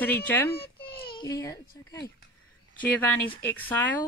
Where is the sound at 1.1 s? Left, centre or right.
Centre.